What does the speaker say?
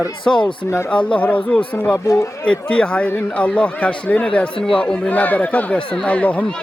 Sağ olsunlar. Allah razı olsun ve bu ettiği hayrın Allah karşılığını versin ve ömrüne bereket versin. Allah'ım.